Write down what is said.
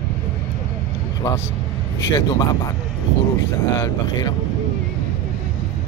خلاص نشاهدوا مع بعض الخروج تاع الباخرة.